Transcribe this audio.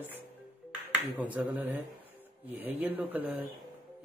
ये कौन सा कलर है? ये है येलो कलर।